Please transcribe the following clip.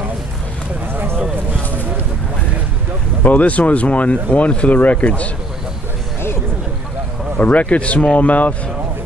Well, this one was one for the records. A record smallmouth.